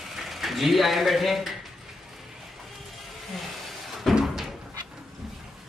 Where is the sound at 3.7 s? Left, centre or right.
Centre.